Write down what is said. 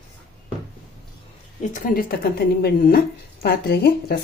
ಹೆಚ್ಕೊಂಡಿರ್ತಕ್ಕಂಥ ನಿಂಬೆಹಣ್ಣನ್ನು ಪಾತ್ರೆಗೆ ರಸ.